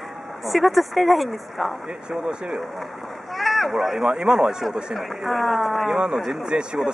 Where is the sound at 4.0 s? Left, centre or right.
Right.